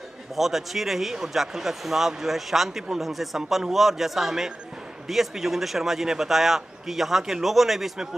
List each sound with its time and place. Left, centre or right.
0.4 s a man's voice: centre